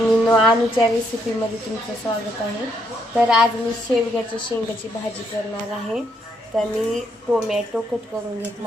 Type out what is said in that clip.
अनुच्या रेसिपीमध्ये तुमचं स्वागत आहे. तर आज मी शेवग्याच्या शेंगाची भाजी करणार आहे. तर मी टोमॅटो कट करून घेतला.